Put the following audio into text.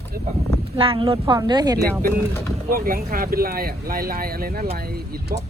หรือเปล่า ล้างรถพร้อมเด้อเฮ็ดแล้ว เหล็กเป็นพวกหลังคาเป็นลายอ่ะลายอะไรนะลายอิฐบล็อก